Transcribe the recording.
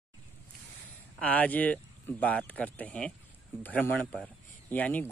आज बात करते हैं भ्रमण पर, यानी।